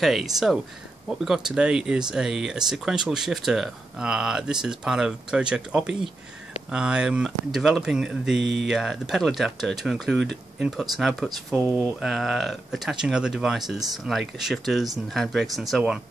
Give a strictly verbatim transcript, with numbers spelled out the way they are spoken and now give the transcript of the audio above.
Okay, so what we got today is a, a sequential shifter. Uh, this is part of Project Oppy. I'm developing the, uh, the pedal adapter to include inputs and outputs for uh, attaching other devices like shifters and handbrakes and so on.